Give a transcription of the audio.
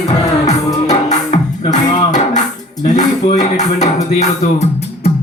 ప్రభువా, నలిగిపోయినటువంటి హృదయముతో.